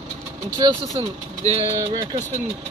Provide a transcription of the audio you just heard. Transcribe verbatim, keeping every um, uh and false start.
An trail system de réir Crispin.